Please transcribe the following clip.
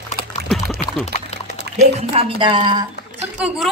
네, 감사합니다. 첫 곡으로.